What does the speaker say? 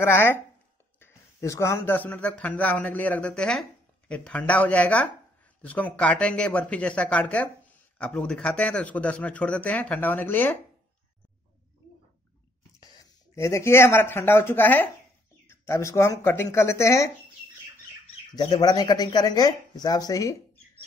रहा है। इसको हम 10 मिनट तक ठंडा होने के लिए रख देते हैं। ये ठंडा हो जाएगा, इसको हम काटेंगे बर्फी जैसा काट कर आप लोग दिखाते हैं। तो इसको 10 मिनट छोड़ देते हैं ठंडा होने के लिए। ये देखिए हमारा ठंडा हो चुका है। तो अब इसको हम कटिंग कर लेते हैं। ज़्यादा बड़ा नहीं कटिंग करेंगे, हिसाब से ही।